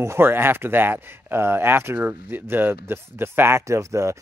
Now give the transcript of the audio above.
War after that, after the fact of the